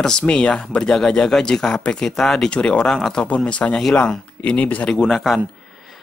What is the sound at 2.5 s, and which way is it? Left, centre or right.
Speech, centre.